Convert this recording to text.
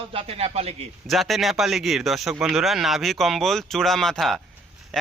যাতে নেপালি গির। যাতে নেপালি গির। দর্শক বন্ধুরা, নাভি কম্বল, চূড়া মাথা।